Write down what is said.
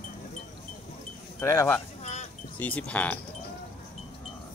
เท่าไหร่ล่ะพ่อ 45